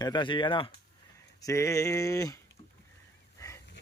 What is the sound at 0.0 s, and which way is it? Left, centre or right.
A man's voice, centre.